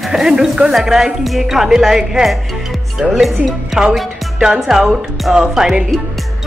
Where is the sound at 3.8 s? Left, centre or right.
Centre.